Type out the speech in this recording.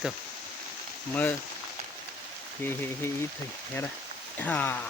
मग हे हे हे इथं ह्याला हा.